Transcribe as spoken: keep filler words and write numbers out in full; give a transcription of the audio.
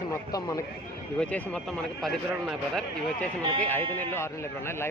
మొత్తం మనకి ఇవి వచ్చేసి మొత్తం మనకి పది పిల్లలు ఉన్నాయి బ్రదర్. ఇవి వచ్చేసి మనకి ఐదు నెలలు, ఆరు నెలలు పిల్లలు ఉన్నాయి. లైవ్.